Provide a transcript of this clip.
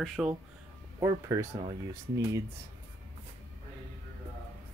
Commercial or personal use needs.